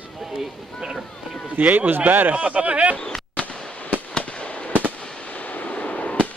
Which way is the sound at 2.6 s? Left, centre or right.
Right.